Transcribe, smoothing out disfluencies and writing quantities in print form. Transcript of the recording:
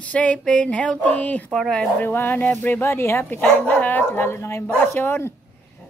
Safe and healthy for everyone, everybody. Happy tayong lahat, lalo na ngayong bakasyon.